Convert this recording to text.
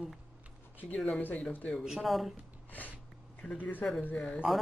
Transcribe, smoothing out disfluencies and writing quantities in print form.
Yo quiero la mesa de crafteo, pero Yo la agarré. Yo la quiero usar, o sea. Ahora.